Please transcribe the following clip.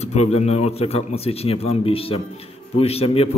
Problemlerin ortaya kalkması için yapılan bir işlem. Bu işlem yapıldı.